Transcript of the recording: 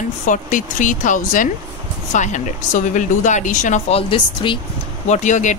43,500. So we will do the addition of all these three. What you are getting?